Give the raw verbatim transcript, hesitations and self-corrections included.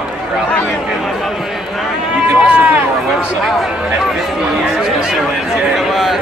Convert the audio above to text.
Throughout the weekend. You can also go to our website at fifty years S O M J.